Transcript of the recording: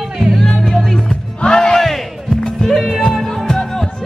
Labio dice, ¡Ole! Si en una noche.